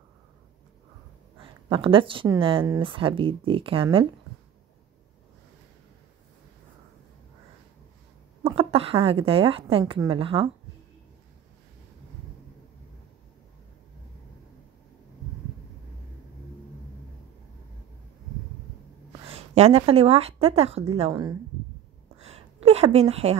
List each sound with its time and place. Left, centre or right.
1.4 s speech: right
8.5 s a woman's voice: right
19.3 s speech: right
22.1 s a sound: right